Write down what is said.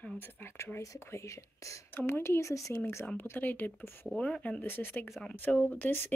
How to factorise equations. So I'm going to use the same example that I did before, and this is the example. So this